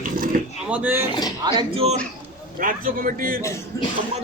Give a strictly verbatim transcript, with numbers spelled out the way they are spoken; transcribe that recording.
আমাদের আরেকজন রাজ্য কমিটির সম্পাদক।